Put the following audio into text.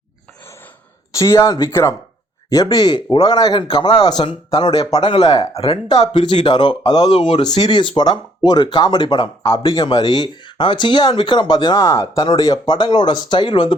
சியான் விக்ரம் எப்படி உலகநாயகன் கமலஹாசன் தன்னுடைய படங்களை ரெண்டாக பிரிச்சுக்கிட்டாரோ, அதாவது ஒரு சீரியஸ் படம் ஒரு காமெடி படம் அப்படிங்கிற மாதிரி நம்ம சியான் விக்ரம் பார்த்தீங்கன்னா தன்னுடைய படங்களோட ஸ்டைல் வந்து.